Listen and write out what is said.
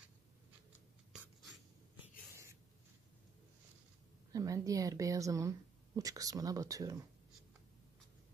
Hemen diğer beyazımın uç kısmına batıyorum.